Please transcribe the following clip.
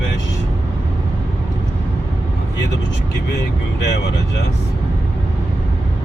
5, 7.30 gibi Gümrü'ye varacağız.